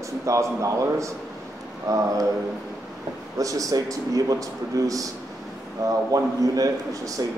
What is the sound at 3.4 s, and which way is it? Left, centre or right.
A man's voice, right.